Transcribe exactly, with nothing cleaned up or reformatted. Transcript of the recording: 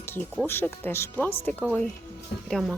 Такий кошик теж пластиковий, прямо.